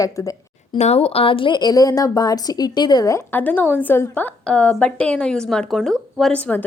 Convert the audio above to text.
ಆಗ್ತದೆ. ನಾವು ಆಗಲೇ ಎಲೆಯನ್ನು ಬಾಡಿಸಿ ಇಟ್ಟಿದ್ದೇವೆ. ಅದನ್ನು ಒಂದು ಸ್ವಲ್ಪ ಬಟ್ಟೆಯನ್ನು ಯೂಸ್ ಮಾಡಿಕೊಂಡು ಒರೆಸುವಂಥದ್ದು.